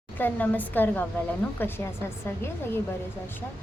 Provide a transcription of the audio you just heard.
तर नमस्कार गाववाल्यानो, कसे आसात सगळे? सगळे बरेच आसात.